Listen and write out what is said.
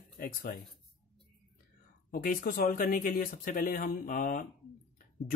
xy। Okay, इसको solve करने के लिए सबसे पहले हम जो